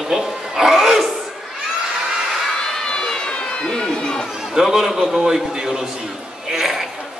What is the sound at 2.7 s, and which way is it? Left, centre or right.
Crowd, centre.